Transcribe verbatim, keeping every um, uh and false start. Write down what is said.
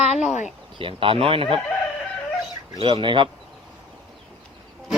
หน่อย เสียงตาน้อยนะครับ เริ่มเลยครับ